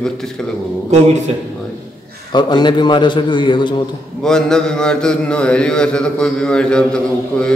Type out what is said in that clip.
32 के लगभग। कोविड से। और अन्य बीमारियों से भी हुई है कुछ मौतें? वो अन्य बीमारी तो न है जी, वैसे तो कोई बीमारी से अब तक कोई।